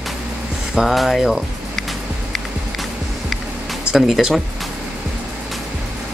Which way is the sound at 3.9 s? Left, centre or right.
Centre.